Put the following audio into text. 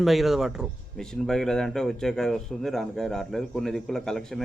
Bhagiratha water. Machine Bhagiratha అంటే వచ్చే కాయ వస్తుంది, రానికాయ రావట్లేదు. కొన్ని దిక్కుల కలెక్షన్.